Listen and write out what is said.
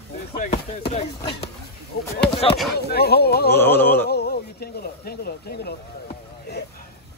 10 seconds, 10 seconds. Hold up, hold up, hold up. Oh, you tangled up, tangled up, tangled up.